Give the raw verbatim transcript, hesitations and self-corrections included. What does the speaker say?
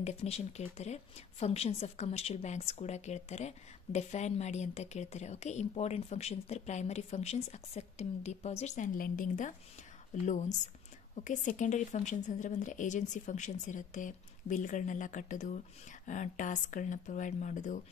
Definition ಕೇಳ್ತಾರೆ. Functions of commercial banks ಕೂಡ ಕೇಳ್ತಾರೆ, ಡೆಫೈನ್ ಮಾಡಿ ಅಂತ ಕೇಳ್ತಾರೆ. Okay, important functions ಅಂದರೆ primary functions accepting deposits and lending the loans. Okay, secondary functions ಅಂದರೆ ಬಂದರೆ ಏಜೆನ್ಸಿ ಫಂಕ್ಷನ್ಸ್ ಇರುತ್ತೆ, ಬಿಲ್ಗಳನ್ನೆಲ್ಲ ಕಟ್ಟೋದು, ಟಾಸ್ಕ್ಗಳನ್ನ ಪ್ರೊವೈಡ್ ಮಾಡೋದು.